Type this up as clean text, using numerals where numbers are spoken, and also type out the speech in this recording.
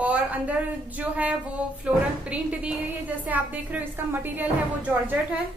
और अंदर जो है वो फ्लोरल प्रिंट दी गई है, जैसे आप देख रहे हो। इसका मटेरियल है वो जॉर्जेट है।